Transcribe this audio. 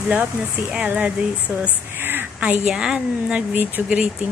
Love na si Ella De Jesus. Ayan, nag-video greeting.